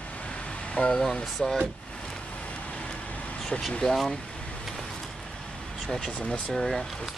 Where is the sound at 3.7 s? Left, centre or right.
Centre.